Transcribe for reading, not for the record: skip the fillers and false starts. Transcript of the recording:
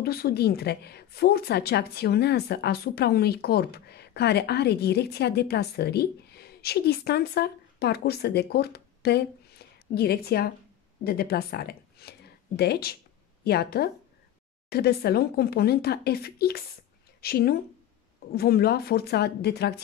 Produsul dintre forța ce acționează asupra unui corp care are direcția deplasării și distanța parcursă de corp pe direcția de deplasare. Deci, iată, trebuie să luăm componenta Fx și nu vom lua forța de tracțiune.